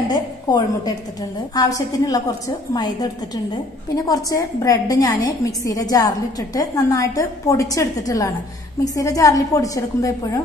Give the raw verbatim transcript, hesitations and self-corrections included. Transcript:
രണ്ട് കോഴിമുട്ട എടുത്തിട്ടുണ്ട്. ആവശ്യത്തിനുള്ള കുറച്ച് മൈദ എടുത്തിട്ടുണ്ട്. പിന്നെ കുറച്ച് ബ്രെഡ് ഞാൻ മിക്സിയിലെ ജാറിലിട്ടിട്ട് നന്നായിട്ട് പൊടിച്ചെടുത്തിട്ടുള്ളതാണ്. മിക്സിയിലെ ജാറിൽ പൊടിച്ചെടുക്കുമ്പോൾ എപ്പോഴും